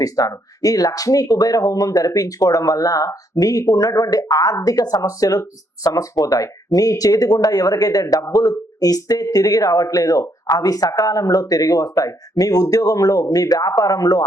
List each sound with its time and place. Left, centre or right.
0.0 s speech: left